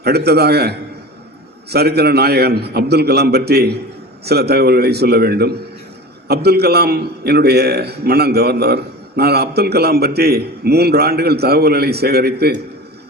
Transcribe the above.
அடுத்ததாக சரித்திர நாயகன் அப்துல் கலாம் பற்றி சில தகவல்களை சொல்ல வேண்டும். அப்துல் கலாம் என்னுடைய மனம் கவர்ந்தவர். நான் அப்துல் கலாம் பற்றி 3 ஆண்டுகள் தகவல்களை சேகரித்து